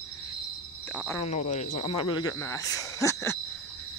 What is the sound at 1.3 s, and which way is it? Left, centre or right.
Speech, centre.